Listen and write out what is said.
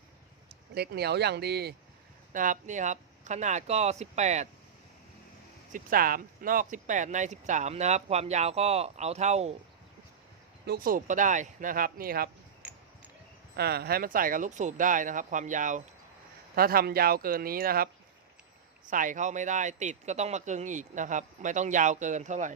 เหล็กเหนียวอย่างดี นะครับนี่ครับขนาดก็ 18 13 นอก 18 ใน 13 นะครับ ความยาวก็เอาเท่า ลูกสูบก็ได้นะครับนี่ครับ ให้มันใส่กับลูกสูบได้นะครับ ความยาว ถ้าทำยาวเกินนี้นะครับ ใส่เข้าไม่ได้ติดก็ต้องมากึงอีกนะครับ ไม่ต้องยาวเกินเท่าไหร่